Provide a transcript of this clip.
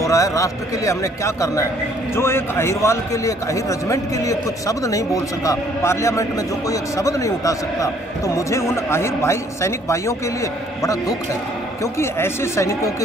हो रहा है, राष्ट्र के लिए हमने क्या करना है। जो एक अहिरवाल के लिए, एक अहिर रेजिमेंट के लिए कुछ शब्द नहीं बोल सका, पार्लियामेंट में जो कोई एक शब्द नहीं उठा सकता, तो मुझे उन अहिर भाई सैनिक भाइयों के लिए बड़ा दुख है, क्योंकि ऐसे सैनिकों के।